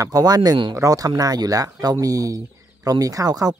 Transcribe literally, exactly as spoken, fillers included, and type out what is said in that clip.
เพราะว่าหนึ่งเราทำนาอยู่แล้ว เรามีเรามีข้าวข้าว